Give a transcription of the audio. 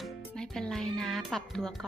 ไม่เป็นไรนะ ปรับตัวก่อน